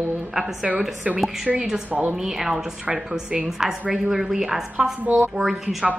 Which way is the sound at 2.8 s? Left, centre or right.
Right.